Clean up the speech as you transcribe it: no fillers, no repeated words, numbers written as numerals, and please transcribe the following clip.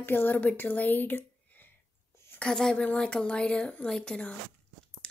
Be a little bit delayed because I've been like a light, like in a.